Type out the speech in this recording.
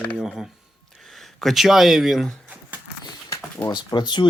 На нього. Качає він. Ось, працює.